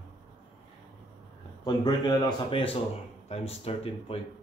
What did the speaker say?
Convert nyo na lang sa peso times 13.